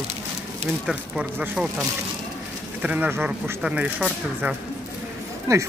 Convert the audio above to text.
В Інтерспорт зашел, там в тренажерку штаны и шорты взял. Ну и.